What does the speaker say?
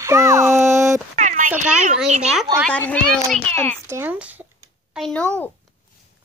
Bed. So guys, I'm back. I got her little stand. I know.